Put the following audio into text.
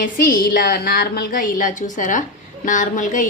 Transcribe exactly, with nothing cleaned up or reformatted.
ఇలా నార్మల్గా ఇలా చూసారా, నార్మల్గా.